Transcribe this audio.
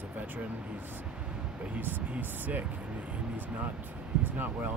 A veteran. He's sick and he's not well.